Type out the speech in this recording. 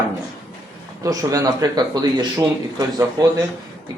То, що ви, наприклад, коли є шум і хтось заходить, і